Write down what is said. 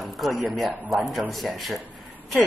个页面完整显示。这。